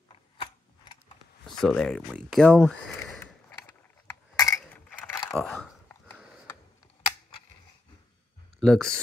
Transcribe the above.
So there we go. Oh. Looks